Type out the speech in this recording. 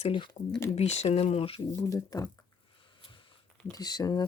Василівку більше не можуть. Буде так. Більше.